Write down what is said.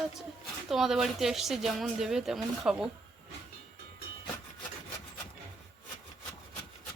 তোমাদের বাড়িতে এসছে, যেমন দেবে তেমন খাবো।